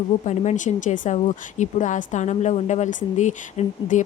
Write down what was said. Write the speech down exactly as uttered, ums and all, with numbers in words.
నువ్వు పని మనిషిని చేశావు. ఇప్పుడు ఆ స్థానంలో ఉండవలసింది దీప.